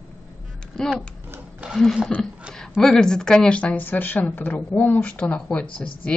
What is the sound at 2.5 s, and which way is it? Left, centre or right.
Speech, centre.